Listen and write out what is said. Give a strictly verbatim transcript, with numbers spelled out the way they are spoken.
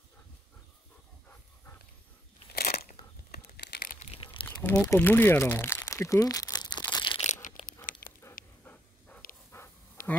その子無理やろ。行く？